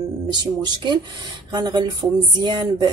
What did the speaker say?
ماشي مشكل. غنغلفو مزيان.